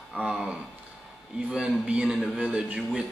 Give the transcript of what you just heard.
Even being in the village with